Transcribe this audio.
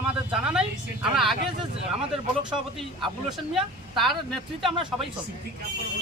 আমাদের জানা নাই। আমরা আগে যে আমাদের ব্লক সভাপতি আবুল হোসেন মিয়া, তার নেতৃত্বে আমরা সবাই চলব।